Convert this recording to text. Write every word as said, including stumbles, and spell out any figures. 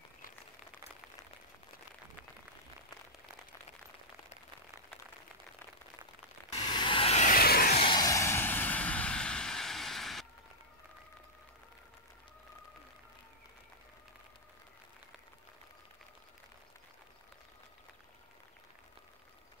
(no speech)